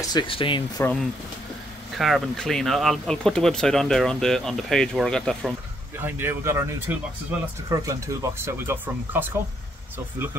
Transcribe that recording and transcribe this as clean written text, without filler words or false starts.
16 from Carbon Clean. I'll put the website on there on the page where I got that from. Behind me there we've got our new toolbox as well. That's the Kirkland toolbox that we got from Costco. So if you're looking